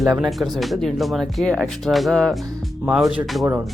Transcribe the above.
11 acres అయితే దీంట్లో మనకి ఎక్స్ట్రాగా మామిడి చెట్లు కూడా ఉంటాయి.